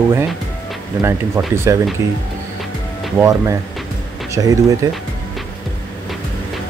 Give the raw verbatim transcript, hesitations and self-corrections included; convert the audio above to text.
हुए हैं जो nineteen forty seven की वॉर में शहीद हुए थे।